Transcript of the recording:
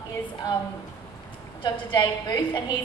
Is Dr. Dave Booth, and he's